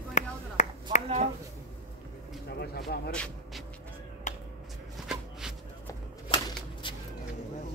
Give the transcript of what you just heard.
शाबाश शाबाश अमर।